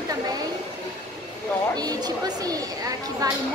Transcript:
Também. E tipo assim, aqui vale.